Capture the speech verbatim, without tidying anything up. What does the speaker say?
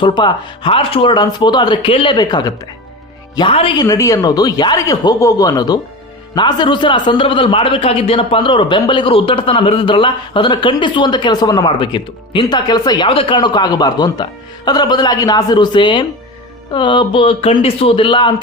ಸ್ವಲ್ಪ harsh word ಅನ್ಸ್ಬೋದು, ಆದರೆ ಕೇಳಲೇಬೇಕಾಗತ್ತೆ. ಯಾರಿಗೆ ನಡಿ ಅನ್ನೋದು, ಯಾರಿಗೆ ಹೋಗೋಗು ಅನ್ನೋದು. ನಾಸಿರ್ ಹುಸೇನ್ ಆ ಸಂದರ್ಭದಲ್ಲಿ ಮಾಡಬೇಕಾಗಿದ್ದೇನಪ್ಪ ಅಂದ್ರೆ, ಅವರು ಬೆಂಬಲಿಗರು ಉದ್ದಟತನ ಮೆರೆದಿದ್ರಲ್ಲ, ಅದನ್ನು ಖಂಡಿಸುವಂತ ಕೆಲಸವನ್ನು ಮಾಡಬೇಕಿತ್ತು. ಇಂಥ ಕೆಲಸ ಯಾವುದೇ ಕಾರಣಕ್ಕೂ ಆಗಬಾರ್ದು ಅಂತ. ಅದರ ಬದಲಾಗಿ ನಾಸಿರ್ ಹುಸೇನ್ ಆ, ಬ- ಖಂಡಿಸುವುದಿಲ್ಲ ಅಂತ.